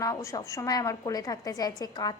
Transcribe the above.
ও সবসময় আমার কোলে থাকতে চাইছে।